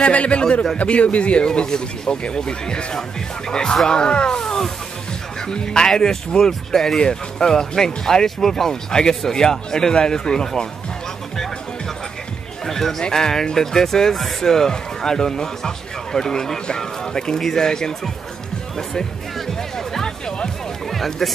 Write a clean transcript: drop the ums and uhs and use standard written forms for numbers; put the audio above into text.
पहले उधर, अभी वो बिजी है, वो बिजी है, बिजी। Okay, वो busy है। Next round. Irish Wolf Terrier. नहीं, Irish Wolfhound. I guess so. Yeah, it is Irish Wolfhound. And this is I don't know particularly Pekingese, I can say. Let's say. And this.